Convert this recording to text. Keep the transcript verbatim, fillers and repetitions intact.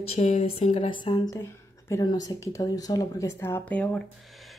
Eché desengrasante, pero no se quitó de un solo porque estaba peor.